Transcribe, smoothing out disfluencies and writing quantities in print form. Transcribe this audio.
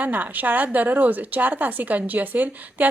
शाळा दररोज 4 तासिकांची असेल. त्या.